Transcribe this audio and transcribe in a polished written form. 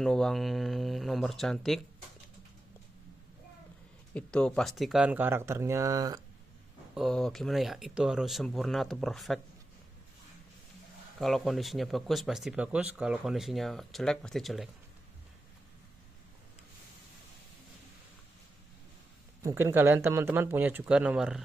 Uang nomor cantik itu pastikan karakternya gimana ya, itu harus sempurna atau perfect. Kalau kondisinya bagus pasti bagus, kalau kondisinya jelek pasti jelek. Mungkin kalian teman-teman punya juga nomor.